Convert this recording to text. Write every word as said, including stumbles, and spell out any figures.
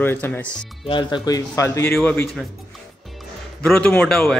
It's a mess. यार तक कोई फालतूगिरी हुआ बीच में? ब्रो तू मोटा हुआ है।